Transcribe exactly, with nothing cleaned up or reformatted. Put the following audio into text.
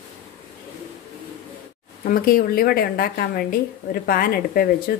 നമുക്ക് ഈ ഉള്ളിവട ഉണ്ടാക്കാൻ വേണ്ടി ഒരു പാൻ അടുപ്പേ വെച്ചു.